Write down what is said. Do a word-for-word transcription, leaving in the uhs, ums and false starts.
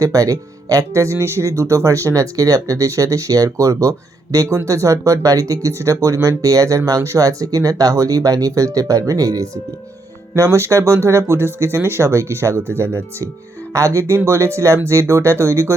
পারে। একটা জিনিসেরই দুটো ভার্সন আজকের আপনাদের সাথে শেয়ার করব। দেখুন তো ঝটপট বাড়িতে কিছুটা পরিমাণ পেঁয়াজ আর মাংস আছে কিনা, তাহলেই বানিয়ে ফেলতে পারবেন এই রেসিপি। নমস্কার বন্ধুরা, পুটুস কিচেনে সবাইকে স্বাগত জানাচ্ছি। আগের দিন বলেছিলাম যে ডোটা তৈরি।